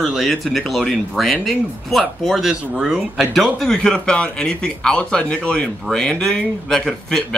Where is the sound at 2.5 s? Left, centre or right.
Centre.